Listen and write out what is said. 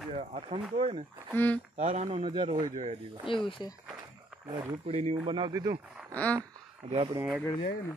આથમતો હોય ને તાર આનો નજારો હોય જોઈએ દિવસ. એવું છે. ઝૂંપડી ની એવું બનાવી દીધું. આજે આપણે આગળ જઈએ ને.